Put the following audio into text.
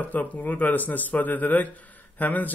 Da qurğu qaydasından istifadə edərək həmin.